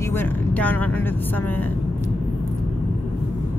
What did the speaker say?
You went down under the summit.